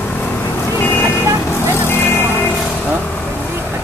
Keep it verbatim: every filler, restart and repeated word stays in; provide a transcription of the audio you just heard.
Huh?